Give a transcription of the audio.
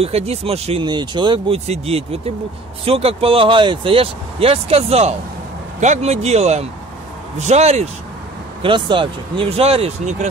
Выходи с машины, человек будет сидеть, вот и все как полагается. Я ж сказал, как мы делаем. Вжаришь — красавчик, не вжаришь — не красавчик.